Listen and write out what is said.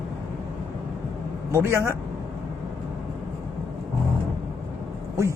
หมดหรือยังฮะ อุ้ย